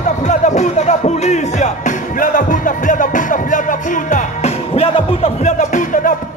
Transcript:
Filha da puta da polícia. Filha da puta, filha da puta, filha da puta. Filha da puta, filha da puta da.